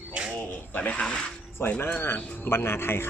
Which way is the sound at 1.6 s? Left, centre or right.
Left.